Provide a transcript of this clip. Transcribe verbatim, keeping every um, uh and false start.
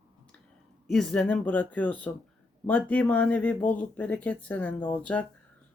izlenim bırakıyorsun. Maddi manevi bolluk bereket seninle olacak.